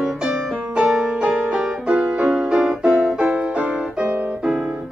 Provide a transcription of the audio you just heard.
(no speech)